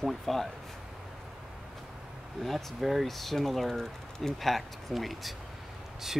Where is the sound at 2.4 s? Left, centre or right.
Centre.